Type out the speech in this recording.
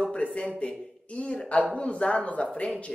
Presente, ir alguns anos à frente.